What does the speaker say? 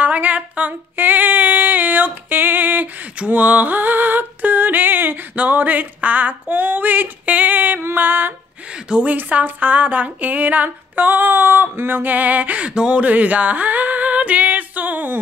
사랑했던 기억이 추억들이 너를 타고 있지만 더 이상 사랑이란 변명에 너를 가질 수.